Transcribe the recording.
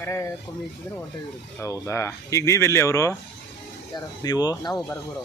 ಕರೆ ಕಮ್ಮಿ ಇತ್ತಿದ್ರೆ ಹೊಂಟೋಗಿರುತ್ತೆ. ಹೌದಾ? ಈಗ ನೀವೆಲ್ಲಿ ಅವರು? ಯಾರು? ನೀವು? ನಾವು ಬರಗೂರು.